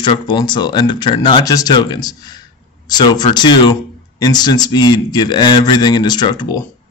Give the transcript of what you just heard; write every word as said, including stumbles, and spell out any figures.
Indestructible until end of turn, not just tokens. So for two, instant speed, give everything indestructible.